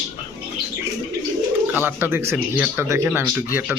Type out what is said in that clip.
কালারটা দেখছেন, গিয়ারটা দেখেন, আমি একটু গিয়ারটা।